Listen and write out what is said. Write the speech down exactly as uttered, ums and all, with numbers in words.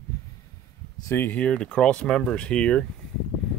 See here, the cross members here.